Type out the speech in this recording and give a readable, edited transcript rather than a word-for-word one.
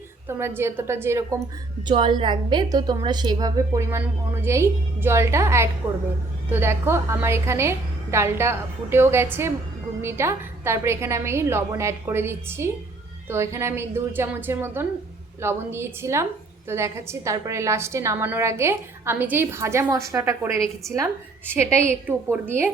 তোমরা যতটা যেরকম জল রাখবে তো তোমরা সেইভাবে পরিমাণ অনুযায়ী জলটা অ্যাড করবে। তো দেখো আমার এখানে ডালটা ফুটেও গেছে ঘুগনিটা। তারপরে এখানে আমি লবণ অ্যাড করে দিচ্ছি। তো এখানে আমি 2 চামচের মতন লবণ দিয়েছিলাম। তো দেখাচ্ছি। তারপরে লাস্টে নামানোর আগে আমি যেই ভাজা মশলাটা করে রেখেছিলাম সেটাই একটু উপর দিয়ে।